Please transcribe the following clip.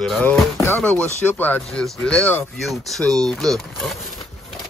Y'all know what ship I just left, YouTube. Look.